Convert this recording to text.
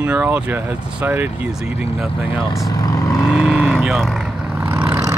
Neuralgia has decided he is eating nothing else. Mmm, yum.